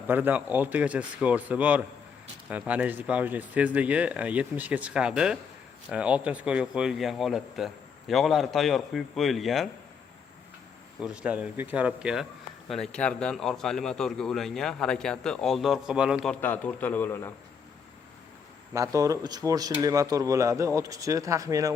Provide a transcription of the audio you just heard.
1dan 6gacha скорость i bor. Пониженный, повышенный tezligi 70 ga chiqadi. Oltin скорость ga qo'yilgan holatda. Yog'lari tayyor quyib qo'yilgan. Ko'rishlari mumkin. Коробка mana kardan orqali motorga ulangan. Harakati oldi orqa balon tortadi, to'rttala balon ham. Motori 3 поршень li motor bo'ladi. Ot kuchi taxminan.